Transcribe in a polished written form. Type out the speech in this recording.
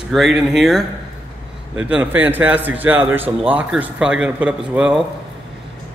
Great in here. They've done a fantastic job. There's some lockers we're probably going to put up as well.